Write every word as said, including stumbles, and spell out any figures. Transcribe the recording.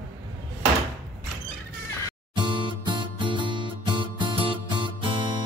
(no speech)